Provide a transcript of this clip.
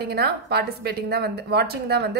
பார்த்தீங்கன்னா பார்ட்டிசிபேட்டிங் தான் வந்து வாட்சிங் தான் வந்து.